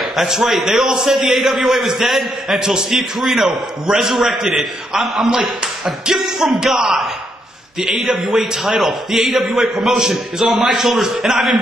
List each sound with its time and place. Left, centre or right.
0.0 s a sound: centre
0.4 s a man's voice: centre
2.6 s a man's voice: centre
3.0 s a man's voice: centre